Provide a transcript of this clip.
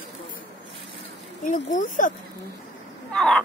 Лягушек?